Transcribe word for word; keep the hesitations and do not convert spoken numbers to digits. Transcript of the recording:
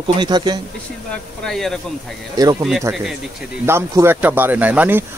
এরকমই থাকে, বেশিরভাগ প্রায় এরকম থাকে, এরকমই থাকে, দাম খুব একটা বাড়ে নাই। মানে।